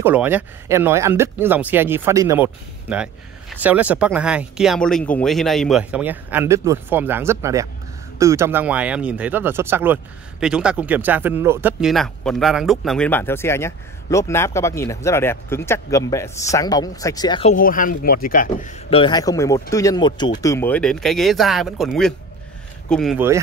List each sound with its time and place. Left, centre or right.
0.0 s speech: centre